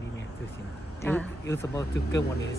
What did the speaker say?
里面就行了。有什么就跟我联系。